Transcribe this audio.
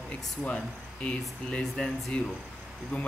x1 is less than 0. If we